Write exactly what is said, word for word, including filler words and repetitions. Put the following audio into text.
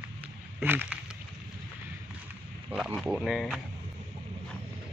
Lampune.